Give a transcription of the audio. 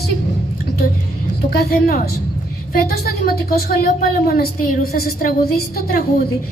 Του καθενός. Φέτος το Δημοτικό Σχολείο Παλαιομοναστήρου θα σας τραγουδήσει το τραγούδι.